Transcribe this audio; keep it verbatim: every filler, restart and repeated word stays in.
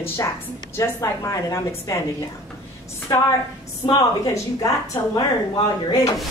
Shacks, just like mine, and I'm expanding now. Start small because you got to learn while you're in it.